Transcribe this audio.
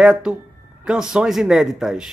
Canções inéditas.